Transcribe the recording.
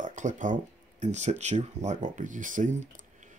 That clip out in situ, like what we've seen.